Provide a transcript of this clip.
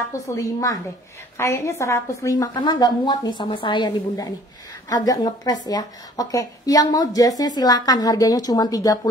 105 deh. Kayaknya 105 karena nggak muat nih sama saya nih Bunda nih. Agak ngepres ya. Oke, yang mau jasnya silakan, harganya cuma 35.